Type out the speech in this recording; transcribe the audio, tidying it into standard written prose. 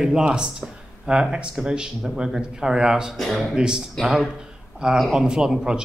Last excavation that we're going to carry out, at least I hope, on the Flodden project.